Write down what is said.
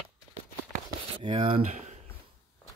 And